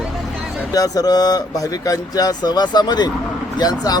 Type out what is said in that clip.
त्या सर्व भाविकांच्या सहवासामध्ये यांचा.